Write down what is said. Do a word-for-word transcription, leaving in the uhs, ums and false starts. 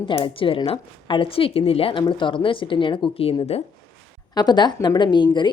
തിളച്ച് വരണം. അടച്ച് വെക്കുന്നില്ല, നമ്മൾ തുറന്ന് വെച്ചിട്ട് തന്നെയാണ് കുക്ക് ചെയ്യുന്നത്. അപ്പോൾ ദാ നമ്മുടെ മീൻകറി.